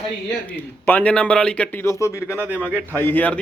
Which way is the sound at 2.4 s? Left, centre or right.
Right.